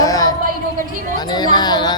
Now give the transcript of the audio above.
เราไปดูกันที่บูธ อันนี้แม่นะ